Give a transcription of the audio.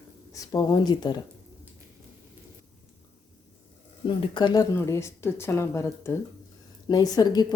Spongy ಥರ. ನೋಡಿ, colour ನೋಡಿ ಎಷ್ಟು ಚೆನ್ನಾಗಿ ಬರುತ್ತೆ. ನೈಸರ್ಗಿಕ.